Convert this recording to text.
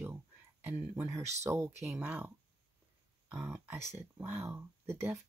And when her soul came out, I said, wow, the deaf